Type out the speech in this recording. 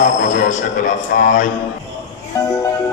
ご乗車ください。